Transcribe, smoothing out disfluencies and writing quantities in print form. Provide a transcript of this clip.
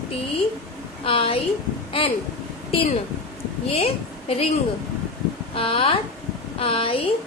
TIN, tin. ये ring, RI।